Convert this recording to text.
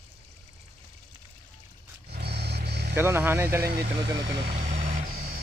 चलो नहाने चलेंगे, चलो चलो चलो।